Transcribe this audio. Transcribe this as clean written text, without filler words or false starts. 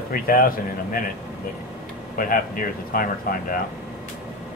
3,000 in a minute, but what happened here is the timer timed out.